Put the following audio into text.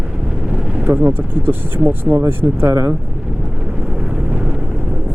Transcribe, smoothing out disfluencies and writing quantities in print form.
Pewno taki dosyć mocno leśny teren.